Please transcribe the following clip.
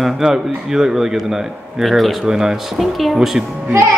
No, you look really good tonight. Your hair looks really nice. Thank you. I wish you'd.